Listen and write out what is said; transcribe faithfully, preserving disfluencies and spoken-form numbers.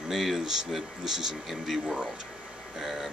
Me is that this is an indie world, and.